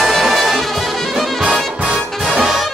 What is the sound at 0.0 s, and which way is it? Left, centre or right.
Music, centre.